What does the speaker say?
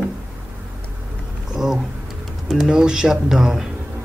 Oh, no shutdown.